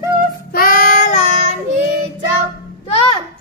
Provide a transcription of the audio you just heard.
Balon hijau. Dor.